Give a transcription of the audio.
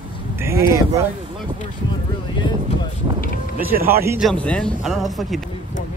Damn, bro. It looks worse than what it really is, but this shit hard. He jumps in. I don't know how the fuck he.